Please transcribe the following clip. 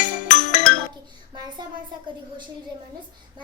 प्रश्न पडला की माणसा माणसा कधी होशील रे माणूस.